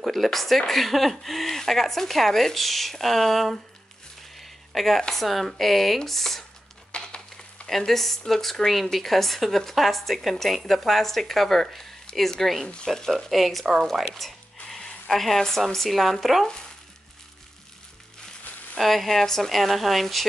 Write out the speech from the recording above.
Liquid lipstick. I got some cabbage. I got some eggs. And this looks green because of the plastic cover is green, but the eggs are white. I have some cilantro. I have some Anaheim chili.